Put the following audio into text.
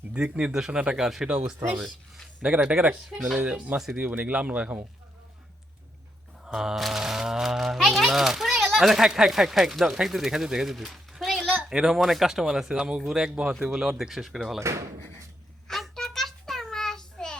দিক নির্দেশনাটা কার সেটাও বুঝতে হবে। ডেকে রাখ, ডেকে রাখ, নাহলে মাছি দিব না, এগুলো আমরা খামো। আল্লাহ। আচ্ছা খাই খাই খাই খাই দাও, খাইতে দে, খাইতে দে, খাইতে দে। এরকম অনেক কাস্টমার আছে, আমার গুড় এক বহাতে বলে অর্ধেক শেষ করে ফেলায়। একটা কাস্টমার আছে।